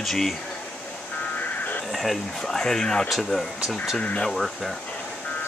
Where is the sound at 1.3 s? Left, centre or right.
Left.